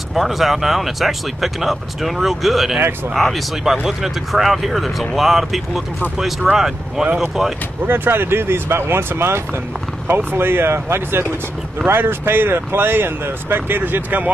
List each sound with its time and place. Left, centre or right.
0.1 s speech: centre
7.8 s speech: right